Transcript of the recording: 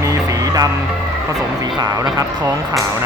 มีสีดำผสมสีขาวนะครับ ท้องขาวนะ